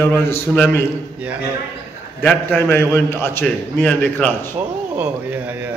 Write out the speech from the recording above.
There was a tsunami. Yeah. That time I went Aceh, me and Ekraj. Oh, yeah.